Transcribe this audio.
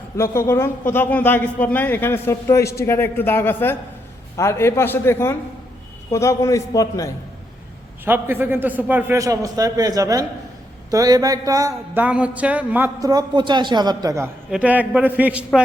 লক্ষ্য করুন, কোথাও কোনো দাগ স্পট নাই। এখানে ছোট্ট স্টিকারে একটু দাগ আছে। আর এই পাশে দেখুন, কোথাও কোনো স্পট নাই। সব কিছু কিন্তু সুপার ফ্রেশ অবস্থায় পেয়ে যাবেন। তো এই বাইকটা দাম হচ্ছে মাত্র 85,000 টাকা। এটা একবারে ফিক্সড প্রাইস।